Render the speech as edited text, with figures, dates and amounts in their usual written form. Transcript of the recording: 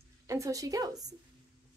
And so she goes.